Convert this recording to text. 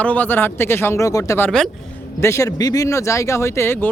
বাজার হাট থেকে সংগ্রহ করতে পারবেন। দেশের বিভিন্ন জায়গা হইতে।